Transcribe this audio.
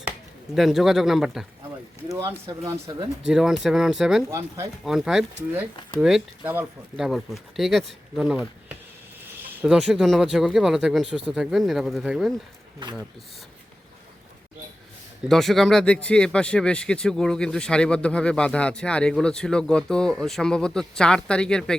দেন যোগাযোগ নাম্বারটা। হ্যাঁ ভাই, 01717। 01717। 15। 15। 28। 28। 44। 44। ঠিক আছে, ধন্যবাদ। তো দর্শক, ধন্যবাদ সকলকে। ভালো থাকবেন, সুস্থ থাকবেন, নিরাপদে থাকবেন। আল্লাহ হাফিজ। দর্শক, আমরা দেখছি এপাশে বেশ কিছু গরু কিন্তু সারিবদ্ধভাবে বাঁধা আছে। আর এগুলো ছিল গত সম্ভবত 4 তারিখের।